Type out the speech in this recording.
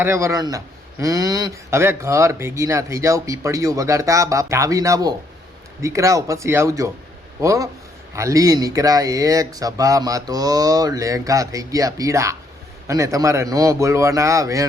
વરણના. હવે ઘર ભેગી ના થઈ જાવ, પીપળીઓ વગાડતા બાપ ધાવીને આવો દીકરાઓ, પછી આવજો હો. હાલી નીકળ્યા એક સભામાં તો લેંઘા થઈ ગયા પીડા, અને તમારે ન બોલવાના વેણ.